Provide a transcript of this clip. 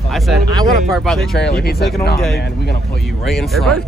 I said, I want to park by the trailer. He said, no, man, we're going to put you right in front.